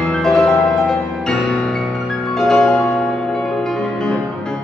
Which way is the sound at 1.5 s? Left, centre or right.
Centre.